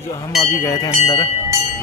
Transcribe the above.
हम अभी गए थे अंदर।